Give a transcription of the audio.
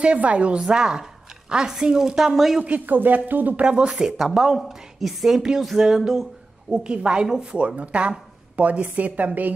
Você vai usar assim o tamanho que couber tudo pra você, tá bom? E sempre usando o que vai no forno, tá? Pode ser também.